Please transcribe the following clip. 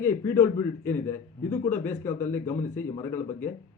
PWD ಏನಿದೆ, ಇದು ಕೂಡ ಬೇಸಿಗೆಗಾಲದಲ್ಲಿ ಗಮನಿಸಿ ಈ ಮರಗಳ ಬಗ್ಗೆ.